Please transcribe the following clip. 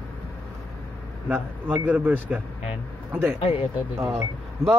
Na, mag-reverse ka. N. Hindi. Ay, ito dito. Oo.